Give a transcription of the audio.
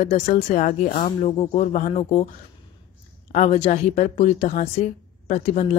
दसल से आगे आम लोगों को और वाहनों को आवाजाही पर पूरी तरह से प्रतिबंध।